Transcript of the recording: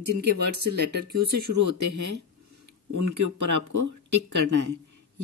जिनके words letter Q से शुरू होते हैं उनके ऊपर आपको टिक करना है।